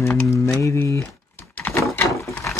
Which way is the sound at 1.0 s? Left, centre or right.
Left.